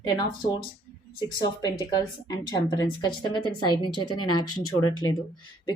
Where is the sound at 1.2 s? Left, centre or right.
Centre.